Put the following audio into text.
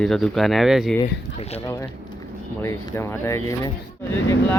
તો દુકાને આવ્યા છીએ, તો ચલો હવે મળીએ સીધા માતાએ જઈને.